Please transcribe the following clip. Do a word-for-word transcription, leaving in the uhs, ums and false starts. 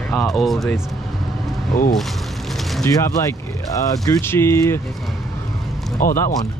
Uh, all of these. Oh, do you have like uh, Gucci? This one. Oh, that one.